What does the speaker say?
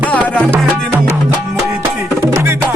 அண்ணன் தினமும் தம் முயற்சி. இதுதான்.